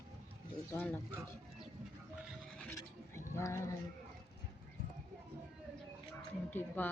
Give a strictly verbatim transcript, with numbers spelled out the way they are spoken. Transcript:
Diba, laki. Ayan. Diba?